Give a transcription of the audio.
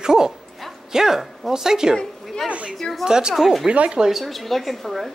Cool. Yeah. Yeah. Well, thank you. We like lasers. That's cool. We like lasers. We like infrared.